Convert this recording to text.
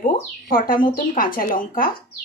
6টা মতন কাঁচা লঙ্কা।